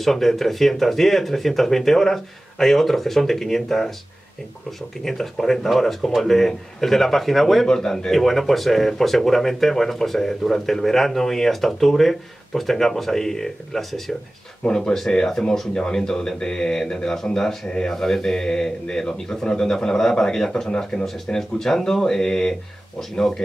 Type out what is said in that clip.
Son de 310, 320 horas, hay otros que son de 500, incluso 540 horas, como el de la página web. Muy importante. Y bueno, pues seguramente, bueno, pues durante el verano y hasta octubre, pues tengamos ahí las sesiones. Bueno, pues hacemos un llamamiento desde las ondas, a través de los micrófonos de Onda Fuenlabrada para aquellas personas que nos estén escuchando, o si no, que